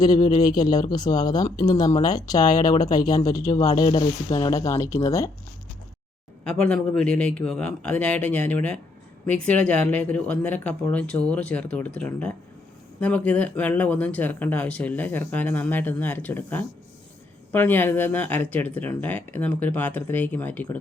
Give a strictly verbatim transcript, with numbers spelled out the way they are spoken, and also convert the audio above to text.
പുതിയൊരു വീഡിയോയിലേക്ക് എല്ലാവർക്കും സ്വാഗതം. ഇന്ന് നമ്മളെ ചായയുടെ കൂടെ കഴിക്കാൻ പറ്റിയൊരു വടയുടെ റെസിപ്പിയാണ് ഇവിടെ കാണിക്കുന്നത്. അപ്പോൾ നമുക്ക് വീഡിയോയിലേക്ക് പോകാം. അതിനായിട്ട് ഞാനിവിടെ മിക്സിയുടെ ജാറിലേക്കൊരു ഒന്നര കപ്പോളം ചോറ് ചേർത്ത് കൊടുത്തിട്ടുണ്ട്. നമുക്കിത് വെള്ളമൊന്നും ചേർക്കേണ്ട ആവശ്യമില്ല. ചേർക്കാതെ നന്നായിട്ടൊന്ന് അരച്ചെടുക്കാം. ഇപ്പോൾ ഞാനിതൊന്ന് അരച്ചെടുത്തിട്ടുണ്ട്. നമുക്കൊരു പാത്രത്തിലേക്ക് മാറ്റി കൊടുക്കാം.